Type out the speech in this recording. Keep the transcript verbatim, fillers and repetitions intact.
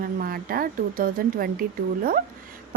అనమాట two thousand twenty టూలో.